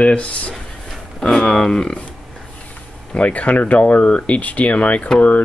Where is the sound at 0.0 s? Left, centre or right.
Left.